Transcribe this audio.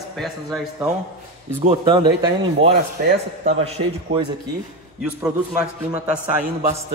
As peças já estão esgotando aí, tá indo embora as peças, tava cheio de coisa aqui. E os produtos Max Clima tá saindo bastante.